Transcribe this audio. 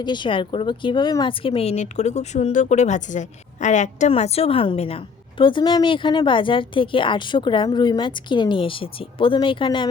Share করবো কীভাবে মাছকে মেরিনেট করে খুব সুন্দর করে ভাজা যায় আর একটা মাছও ভাঙবে না। প্রথমে আমি এখানে বাজার থেকে 800 গ্রাম রুই মাছ কিনে নিয়ে এসেছি। প্রথমে এখানে আমি